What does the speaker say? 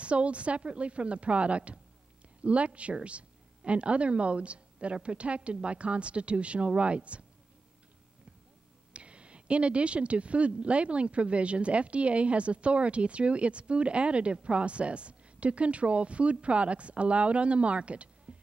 Sold separately from the product, lectures, and other modes that are protected by constitutional rights. In addition to food labeling provisions, FDA has authority through its food additive process to control food products allowed on the market.